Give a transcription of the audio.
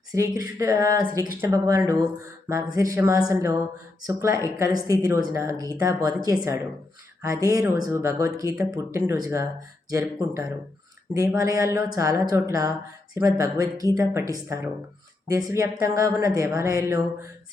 శ్రీకృష్ణ భగవానుడు మార్గశీర్ష మాసంలో శుక్ల ఏకాదశి తిథి రోజున గీతా బోధ చేశాడు. అదే రోజు భగవద్గీత పుట్టినరోజుగా జరుపుకుంటారు. దేవాలయాల్లో చాలా చోట్ల శ్రీమద్ భగవద్గీత పఠిస్తారు. దేశవ్యాప్తంగా ఉన్న దేవాలయాల్లో.